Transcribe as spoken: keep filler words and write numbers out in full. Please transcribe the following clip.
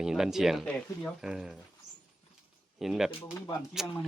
หินบ้านเชียง แต่คือเดียว เออหินแบบ จะบ่มีบ้านเชียงมา